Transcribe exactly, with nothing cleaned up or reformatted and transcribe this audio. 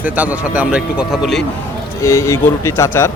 চাচার সাথে আমরা একটু কথা বলি। এই এই গরুটি চাচার।